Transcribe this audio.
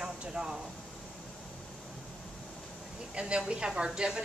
At all. And then we have our debit.